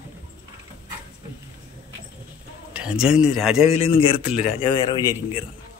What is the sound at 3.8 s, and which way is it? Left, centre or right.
A man's voice, left.